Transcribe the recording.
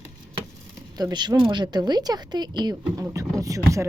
Тобі ж ви можете витягти і от оцю середину.